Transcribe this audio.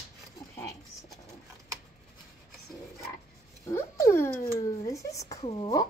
Okay, so let's see what we got. Ooh, this is cool.